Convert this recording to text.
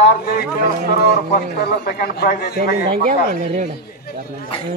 ಯಾರು ಜೈ ಕೇಳಿಸ್ತಾರೋ ಅವ್ರು ಫಸ್ಟ್ ಎಲ್ಲ ಸೆಕೆಂಡ್ ಪ್ರೈಸ್. ಹಂಗೆ ರೇಡ್.